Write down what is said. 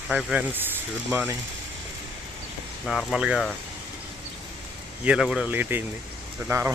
Hi friends, good morning. నార్మల్గా ఇవాళ కూడా లేట్ అయింది. నార్మల్.